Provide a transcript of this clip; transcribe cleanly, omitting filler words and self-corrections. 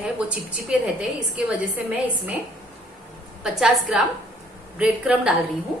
वो चिपचिपे रहते हैं, इसके वजह से मैं इसमें 50 gram bread crumb डाल रही हूँ।